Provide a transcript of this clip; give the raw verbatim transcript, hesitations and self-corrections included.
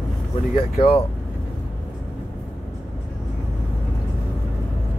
When you get caught.